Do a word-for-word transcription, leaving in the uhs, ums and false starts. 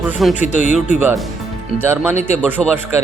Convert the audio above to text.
প্রশংসিত ইউটিউবার, জার্মানিতে বসবাসকারী।